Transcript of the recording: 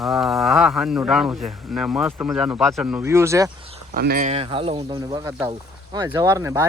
હા, હાંજનું ટાણું છે અને મસ્ત મજાનું પાછળનું વ્યૂ છે. અને હાલો, હું તમને બતાવું. હવે જવારને બહાર.